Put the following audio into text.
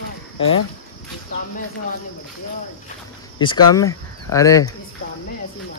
हैं इस काम में? अरे। इस काम में।